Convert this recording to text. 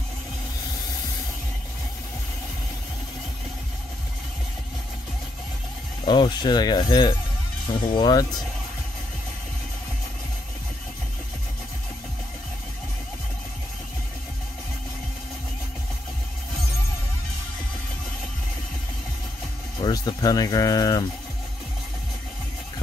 Oh shit, I got hit. What? Where's the pentagram?